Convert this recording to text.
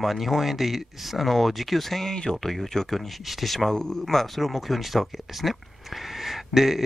日本円で時給1000円以上という状況にしてしまう、それを目標にしたわけですね。で、